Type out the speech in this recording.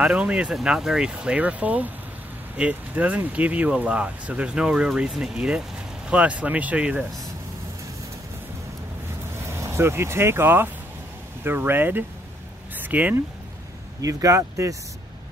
Not only is it not very flavorful, it doesn't give you a lot, so there's no real reason to eat it. Plus, let me show you this. So if you take off the red skin, you've got this